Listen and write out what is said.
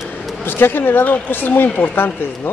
Pues que ha generado cosas muy importantes, ¿no?